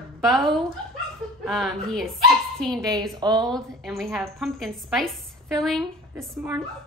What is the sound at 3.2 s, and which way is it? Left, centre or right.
Speech, centre.